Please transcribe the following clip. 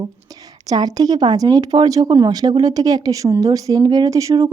4 থেকে 5 মিনিট পর যখন মশলাগুলো থেকে একটা সুন্দর সেন্ট বেরোতে শুরু।